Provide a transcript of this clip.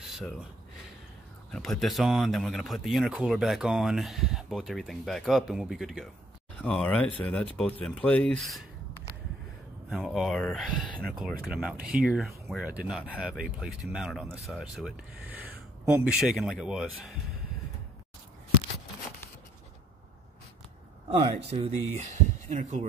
So I'm gonna put this on, then we're gonna put the intercooler back on, bolt everything back up, and we'll be good to go. All right, so that's bolted in place. Now our intercooler is gonna mount here where I did not have a place to mount it on this side, so it won't be shaking like it was. All right, so the intercooler